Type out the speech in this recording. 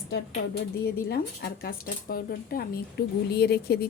Custard powder দিয়ে দিলাম। আর custard পাউডারটা আমি একটু গুলিয়ে রেখে দিচ্ছি।